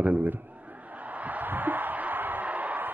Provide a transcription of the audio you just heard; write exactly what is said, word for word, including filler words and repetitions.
మీరు.